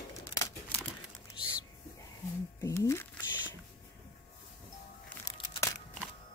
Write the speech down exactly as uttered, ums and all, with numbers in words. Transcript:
Just Beach.